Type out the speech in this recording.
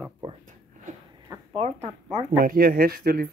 A porta. A porta, a porta. Maria Reche de Oliveira.